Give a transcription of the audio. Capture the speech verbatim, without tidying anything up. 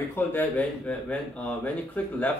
Recall that when when when, uh, when you click left.